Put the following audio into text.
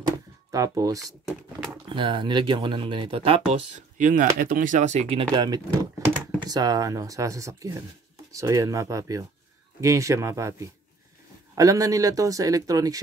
Tapos, nilagyan ko na ng ganito. Tapos, yun nga, itong isa kasi ginagamit ko sa ano, sa sasakyan. So, ayan mga papi, oh. Ganyan siya mga papi. Alam na nila to sa electronic.